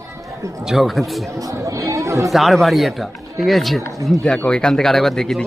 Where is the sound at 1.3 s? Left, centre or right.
Right.